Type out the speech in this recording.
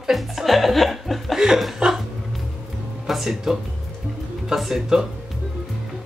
Passetto. Passetto.